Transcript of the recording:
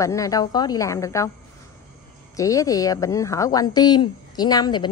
Bệnh này đâu có đi làm được đâu. Chị thì bệnh hở quanh tim, chị Năm thì bệnh.